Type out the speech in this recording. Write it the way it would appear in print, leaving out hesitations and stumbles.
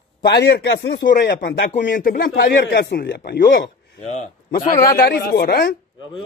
Поверка sini so'rayapman, dokumenti bilan поверка sini deyapman. Yo'q. Yo'q. Misol, radaringiz bor, a?